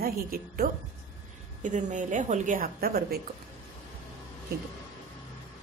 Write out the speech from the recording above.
ಹೀಗಿಟ್ಟು ಇದ್ರ ಮೇಲೆ ಹೊಲಿಗೆ ಹಾಕ್ತಾ ಬರಬೇಕು ಹೀಗೆ.